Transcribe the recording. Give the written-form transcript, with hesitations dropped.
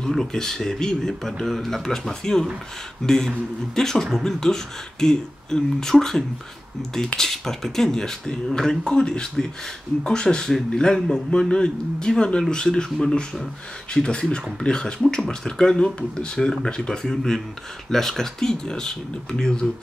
Lo que se vive para la plasmación de esos momentos que surgen de chispas pequeñas, de rencores, de cosas en el alma humana, llevan a los seres humanos a situaciones complejas. Mucho más cercano puede ser una situación en las Castillas, en el periodo.